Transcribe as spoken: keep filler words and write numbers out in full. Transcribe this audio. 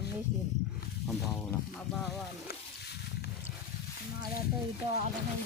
వేసారు. మా బావుల. మా బావ వాళ్ళు. మాదటో ఇటో వాళ్ళనే.